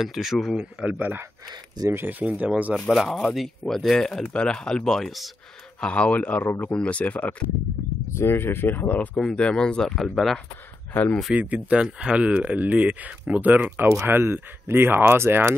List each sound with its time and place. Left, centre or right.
0.0 s speech: centre
0.8 s speech: right
2.9 s speech: centre
3.3 s speech: centre
5.8 s speech: left
8.1 s speech: left
9.1 s speech: centre
10.9 s speech: left
11.3 s speech: right
14.0 s speech: right